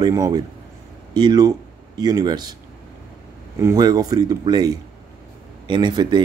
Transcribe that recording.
Móvil. Illu Universe, un juego free to play, NFT.